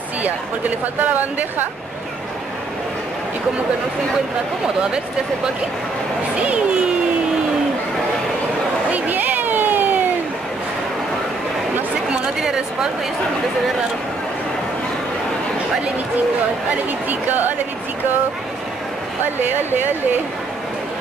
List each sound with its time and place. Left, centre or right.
0.2 s speech: right
6.3 s speech: right
8.9 s a sound: right
17.1 s speech: right
19.4 s speech: right